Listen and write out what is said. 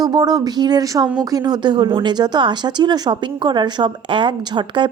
বড় ভিড়ের সম্মুখীন হতে হলো। মনে যত আশা ছিল শপিং করার, সব এক ঝটকায়।